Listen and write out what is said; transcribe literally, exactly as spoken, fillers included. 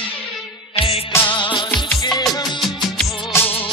ऐ काश के हम हो।